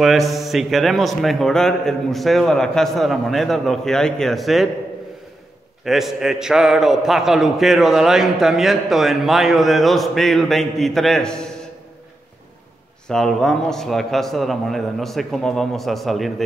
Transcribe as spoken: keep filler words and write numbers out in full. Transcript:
Pues si queremos mejorar el Museo de la Casa de la Moneda, lo que hay que hacer es echar al Paco Luquero del Ayuntamiento en mayo de dos mil veintitrés. Salvamos la Casa de la Moneda. No sé cómo vamos a salir de